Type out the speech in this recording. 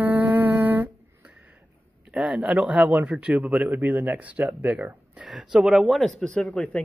And I don't have one for tuba, but it would be the next step bigger. So what I want to specifically think